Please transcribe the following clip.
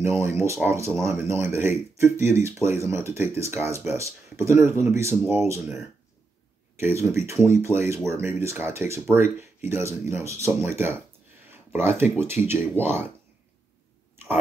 Knowing, most offensive linemen knowing that, hey, 50 of these plays, I'm going to have to take this guy's best. But then there's going to be some lulls in there. Okay, it's going to be 20 plays where maybe this guy takes a break. He doesn't, something like that. But I think with TJ Watt, I